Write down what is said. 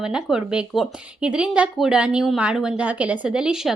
ಕೊಡಬೇಕು. ಇದರಿಂದ ಕೂಡ ನೀವು ಮಾಡುವಂತಹ ಕೆಲಸದಲ್ಲಿ.